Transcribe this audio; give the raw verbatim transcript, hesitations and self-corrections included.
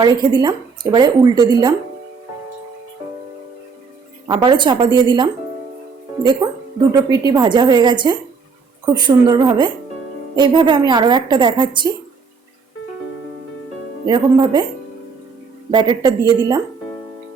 রেখে দিলাম। এবারে উল্টে দিলাম, আবারও চাপা দিয়ে দিলাম। দেখুন, দুটো পিঠই ভাজা হয়ে গেছে খুব সুন্দরভাবে। এইভাবে আমি আরও একটা দেখাচ্ছি। এরকমভাবে ব্যাটারটা দিয়ে দিলাম।